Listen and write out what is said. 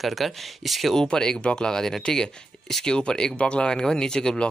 कर कर इसके ऊपर एक ब्लॉक लगा देना, ठीक है। इसके ऊपर एक ब्लॉक लगाने के बाद नीचे के ब्लॉक।